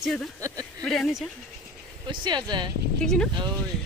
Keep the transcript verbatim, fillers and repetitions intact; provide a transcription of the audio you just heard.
बढ़िया नहीं छ? होशियार है। ठीक है ना? ओए।